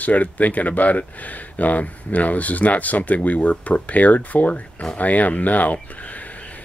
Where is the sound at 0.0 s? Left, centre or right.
Left.